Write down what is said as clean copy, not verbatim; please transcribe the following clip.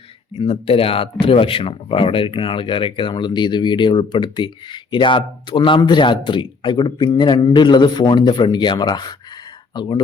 ഇന്നത്തെ രാത്രി ഭക്ഷണം. അപ്പോൾ അവിടെ ഇരിക്കുന്ന ആൾക്കാരൊക്കെ നമ്മൾ എന്ത് ചെയ്തു, വീഡിയോ ഉൾപ്പെടുത്തി. ഈ ഒന്നാമത് രാത്രി ആയിക്കോട്ടെ, പിന്നെ രണ്ടുള്ളത് ഫോണിന്റെ ഫ്രണ്ട് ക്യാമറ. അതുകൊണ്ട്.